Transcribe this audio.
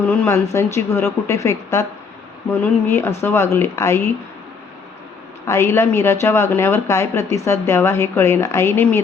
म्हणून माणसांची घरं कुठे फेकतात? म्हणून मी असं वागले. आईला मीराच्या वागण्यावर काय प्रतिसाद द्यावा हे कळेना. आईने.